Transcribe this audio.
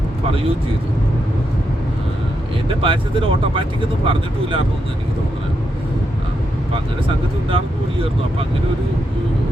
പറയുകയും ചെയ്തു. എന്റെ പരസ്യത്തിൽ ഓട്ടോമാറ്റിക് എന്ന് പറഞ്ഞിട്ടില്ലായിരുന്നു എന്ന് എനിക്ക് തോന്നണേ. അപ്പം അങ്ങനെ സംഗതി ഉണ്ടായിരുന്നു ഇല്ലായിരുന്നു. അപ്പം അങ്ങനെ ഒരു